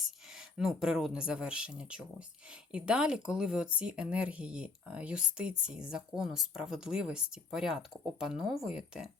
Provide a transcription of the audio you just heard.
Ну, природне завершення чогось. І далі, коли ви оці енергії юстиції, закону, справедливості, порядку опановуєте,